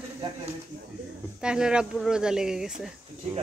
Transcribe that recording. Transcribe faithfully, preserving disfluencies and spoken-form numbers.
তাহলে আব্বুর রোজা লেগে গেছে।